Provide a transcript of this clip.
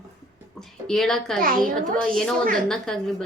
ಹೇಳೋಕ್ಕಾಗಲಿ ಅಥವಾ ಏನೋ ಒಂದು ಅನ್ನೋಕ್ಕಾಗಲಿ.